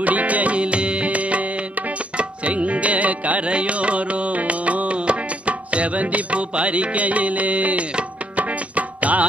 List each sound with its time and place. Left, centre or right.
0.0 s music: right